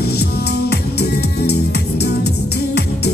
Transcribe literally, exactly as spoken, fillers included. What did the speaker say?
All the man starts to.